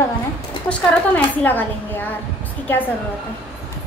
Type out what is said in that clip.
लगाना है, कुछ करो तो हम ऐसे ही लगा लेंगे यार, उसकी क्या ज़रूरत है।